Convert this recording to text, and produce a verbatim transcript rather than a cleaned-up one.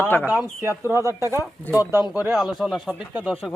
টাকা। দাম ছিয়াত্তর হাজার টাকা, দরদাম করে আলোচনা সাপেক্ষে দর্শক।